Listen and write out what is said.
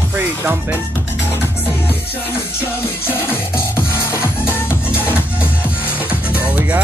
Pretty dumping. All we got.